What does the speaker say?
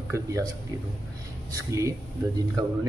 दिक्कत भी जा सकती है। तो इसके लिए 10 दिन का उन्होंने।